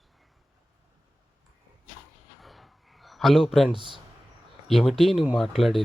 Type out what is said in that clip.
Hello friends, ఏమిటి నువ్వు మాట్లాడేది?